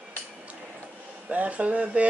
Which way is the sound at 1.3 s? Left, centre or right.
Right.